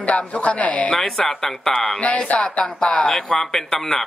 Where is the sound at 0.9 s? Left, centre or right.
Centre.